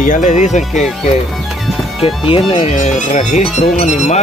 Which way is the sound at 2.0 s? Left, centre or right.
Left.